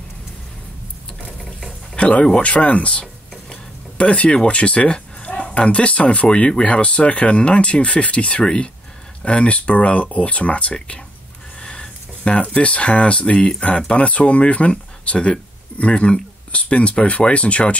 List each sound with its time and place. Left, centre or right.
2.0 s speech: left
11.6 s a sound: left
12.4 s speech: left